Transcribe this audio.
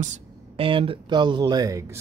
and the legs.